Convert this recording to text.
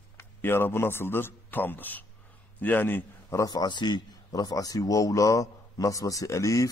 İ'rabı nasıldır? Tamdır. Yani raf'ası vavla, nasbası elif.